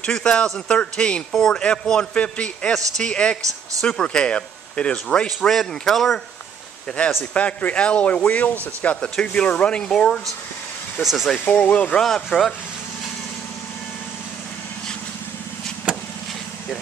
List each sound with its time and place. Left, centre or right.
0.0 s speech: centre
5.5 s speech: centre
7.3 s speech: left
9.0 s speech: centre
9.8 s speech: centre
11.0 s speech: centre
11.3 s speech: left
11.9 s speech: centre